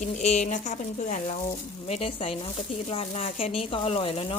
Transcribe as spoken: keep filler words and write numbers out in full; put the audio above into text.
กินเองนะคะเพื่อนๆเราไม่ได้ใส่น้ำกะทิราดหน้าแค่นี้ก็อร่อยแล้วเนาะ